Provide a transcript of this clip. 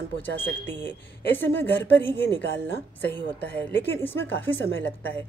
पहुंचा सकती है। ऐसे में घर पर ही घी निकालना सही होता है, लेकिन इसमें काफ़ी समय लगता है।